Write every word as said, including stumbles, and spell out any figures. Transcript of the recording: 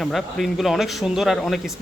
আমরা প্রিন্টগুলো অনেক সুন্দর আর অনেক।